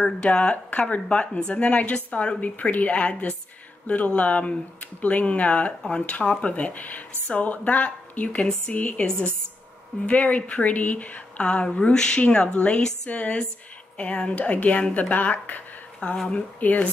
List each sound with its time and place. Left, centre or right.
0.0 s a woman's voice: left
11.4 s a woman's voice: centre
16.0 s a woman's voice: left
16.3 s speech: left